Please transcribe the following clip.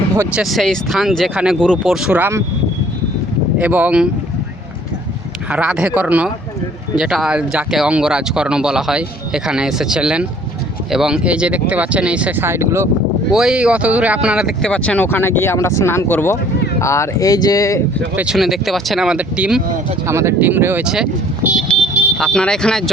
হচ্ছে সেই স্থান যেখানে গুরু পরশুরাম এবং রাধে কর্ণ, যাকে অঙ্গরাজ কর্ণ বলা হয়, এখানে এসেছিলেন। এবং এই যে দেখতে পাচ্ছেন এই সে সাইডগুলো, ওই অত দূরে আপনারা দেখতে পাচ্ছেন, ওখানে গিয়ে আমরা স্নান করব। আর এই যে পেছনে দেখতে পাচ্ছেন আমাদের টিম রয়েছে। আপনারা এখানে।